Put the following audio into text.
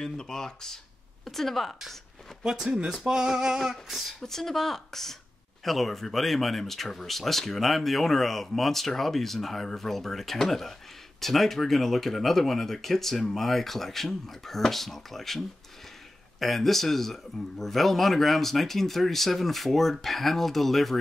In the box. What's in the box? What's in this box? What's in the box? Hello everybody, my name is Trevor Sleescu and I'm the owner of Monster Hobbies in High River, Alberta, Canada. Tonight we're going to look at another one of the kits in my collection, my personal collection. And this is Revell Monogram's 1937 Ford Panel Delivery.